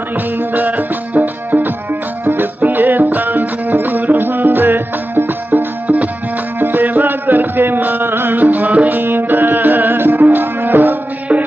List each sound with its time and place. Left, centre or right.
0.3 s music: right
8.4 s music: right